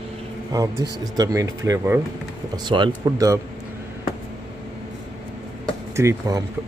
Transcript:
This is the mint flavor. So I'll put the 3 pump.